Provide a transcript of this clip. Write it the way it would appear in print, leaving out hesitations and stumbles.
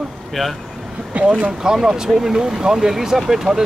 Ja. Und dann kam nach 2 Minuten, kam die Elisabeth, hat